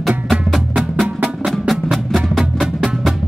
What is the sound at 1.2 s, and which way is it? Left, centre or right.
Music, centre.